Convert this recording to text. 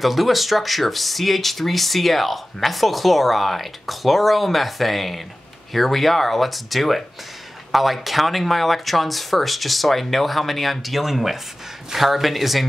The Lewis structure of CH3Cl, methyl chloride, chloromethane. Here we are, let's do it. I like counting my electrons first just so I know how many I'm dealing with. Carbon is in